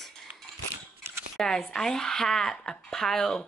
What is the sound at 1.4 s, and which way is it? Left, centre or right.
Speech, centre.